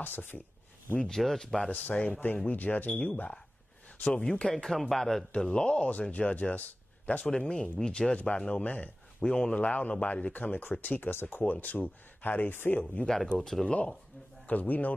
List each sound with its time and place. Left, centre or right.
0.0 s speech: left
1.0 s speech: centre
2.1 s a man's voice: left; by 5.2 s centre
5.3 s a man's voice: centre
6.3 s speech: left
7.2 s a man's voice: centre
9.6 s speech: left
13.0 s speech: centre
13.7 s a man's voice: left
14.5 s speech: left